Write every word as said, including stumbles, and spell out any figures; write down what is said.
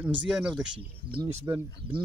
مزيانه وداكشي. بالنسبة.